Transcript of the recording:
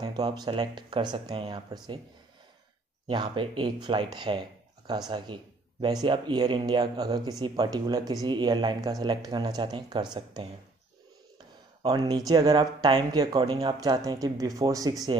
हैं तो आप सेलेक्ट कर सकते हैं यहाँ पर से। यहाँ पे एक फ़्लाइट है अकासा की। वैसे आप एयर इंडिया अगर किसी पर्टिकुलर किसी एयरलाइन का सेलेक्ट करना चाहते हैं कर सकते हैं। और नीचे अगर आप टाइम के अकॉर्डिंग आप चाहते हैं कि बिफोर 6 AM।